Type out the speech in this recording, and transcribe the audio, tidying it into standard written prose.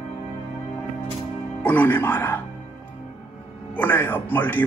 उन्होंने मारा। उन्हें अब मल्टी।